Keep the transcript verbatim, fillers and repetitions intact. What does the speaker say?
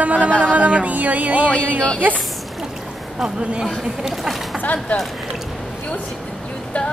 まだまだまだまだ、いいよいいよいいよいいよ。よし。危ねえ。サンタよしって言った。